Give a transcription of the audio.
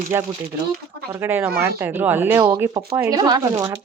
Busy ಆಗಿಬಿಟ್ಟಿದ್ರು, ಹೊರಗಡೆ ಏನೋ ಮಾಡ್ತಾಯಿದ್ರು. ಅಲ್ಲೇ ಹೋಗಿ ಪಪ್ಪ.